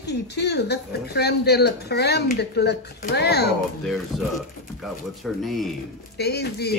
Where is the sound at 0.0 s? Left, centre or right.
Left.